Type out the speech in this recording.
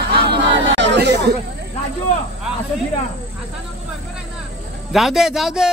जाऊ दे, जाऊ दे.